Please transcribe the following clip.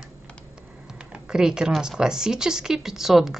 Крекер у нас классический, 500